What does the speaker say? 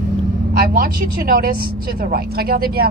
I want you to notice to the right. Regardez bien.